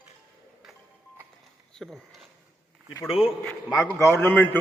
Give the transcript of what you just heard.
ఇప్పుడు మాకు గవర్నమెంట్.